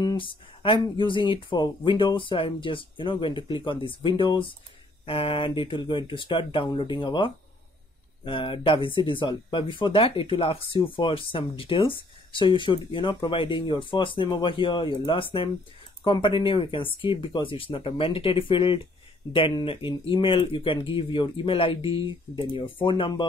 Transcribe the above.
I'm using it for Windows, so I'm just going to click on this Windows, and it will going to start downloading our DaVinci Resolve. But before that, it will ask you for some details. So you should providing your first name over here, your last name, company name you can skip because it's not a mandatory field. Then in email you can give your email ID, then your phone number.